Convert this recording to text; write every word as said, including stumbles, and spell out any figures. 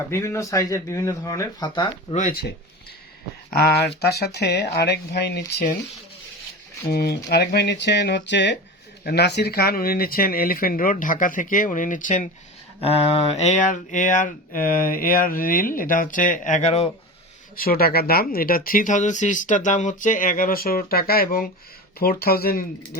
বিভিন্ন সাইজের বিভিন্ন ধরনের ফাতা রয়েছে। আর তার সাথে আরেক ভাই নিচ্ছেন উম, আরেক ভাই নিচ্ছেন হচ্ছে নাসির খান, উনি নিচ্ছেন এলিফেন্ট রোড, ঢাকা থেকে। উনি নিচ্ছেন এ আর এ আর এ আর রিল, এটা হচ্ছে এগারোশো টাকা দাম। এটা থ্রি থাউজেন্ড সিরিজটার দাম হচ্ছে এগারোশো টাকা এবং ফোর থাউজেন্ড।